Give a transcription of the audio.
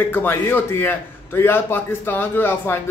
कमाई होती हैं। तो यार पाकिस्तान जो है फाइनल।